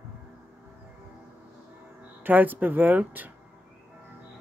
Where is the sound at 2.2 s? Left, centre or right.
Right.